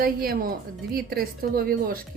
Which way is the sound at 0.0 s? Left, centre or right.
Right.